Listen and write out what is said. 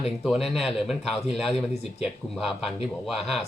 1 ตัวแน่ ๆ เลยเหมือนข่าวที่แล้วที่วันที่ 17 กุมภาพันธ์ที่บอกว่า